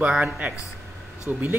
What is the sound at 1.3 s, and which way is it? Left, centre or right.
Speech, right.